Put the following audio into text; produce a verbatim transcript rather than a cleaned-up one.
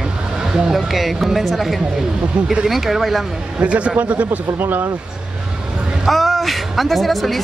Lo que convence a la gente. Y te tienen que ver bailando. ¿Desde hace cuánto tiempo se formó la banda? Ah, antes era solista.